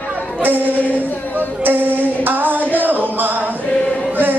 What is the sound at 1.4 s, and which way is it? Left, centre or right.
Music, right.